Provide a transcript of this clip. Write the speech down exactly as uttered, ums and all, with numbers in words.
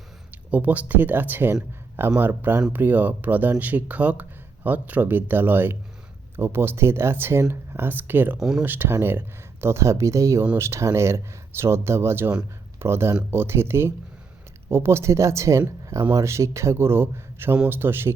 উপস্থিত আছেন আমার প্রাণপ্রিয় প্রধান শিক্ষক অত্র বিদ্যালয়। উপস্থিত আছেন আজকের অনুষ্ঠানের তথা বিদায়ী অনুষ্ঠানের শ্রদ্ধাভাজন প্রধান অতিথি। উপস্থিত আছেন আমার শিক্ষাগুরু, সমস্ত।